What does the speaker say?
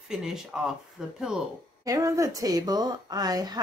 finish off the pillow. Here on the table, I